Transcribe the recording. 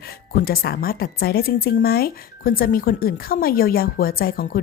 คุณจะสามารถตัดใจได้จริงๆไหม คุณจะมีคนอื่นเข้ามาเยียวยาหัวใจของคุณ